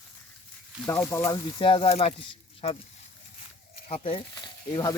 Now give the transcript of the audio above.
ডালপালা বিছিয়ে যায় মাটির সাথে এইভাবে।